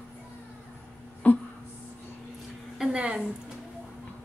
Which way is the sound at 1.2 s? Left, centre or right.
Left.